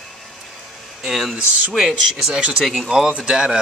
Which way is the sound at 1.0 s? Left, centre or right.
Centre.